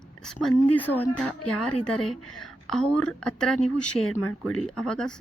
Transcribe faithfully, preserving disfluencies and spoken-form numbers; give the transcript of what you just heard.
ಸ್ಪಂದಿಸುವಂಥ ಯಾರಿದ್ದಾರೆ ಅವ್ರ ಹತ್ರ ನೀವು ಶೇರ್ ಮಾಡ್ಕೊಳ್ಳಿ. ಆವಾಗ.